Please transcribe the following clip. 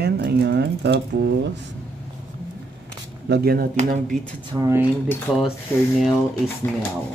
Ayan, tapos lagyan natin ng Betadine because your nail is nail.